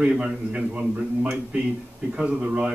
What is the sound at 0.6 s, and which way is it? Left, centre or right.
A man's voice, right.